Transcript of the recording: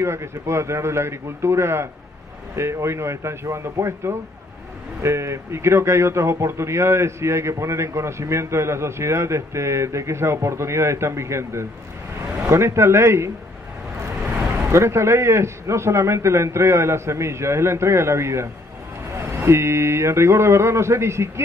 Que se pueda tener de la agricultura, hoy nos están llevando puesto. Y creo que hay otras oportunidades y hay que poner en conocimiento de la sociedad de que esas oportunidades están vigentes. Con esta ley es no solamente la entrega de la semilla, es la entrega de la vida. Y en rigor de verdad no sé ni siquiera.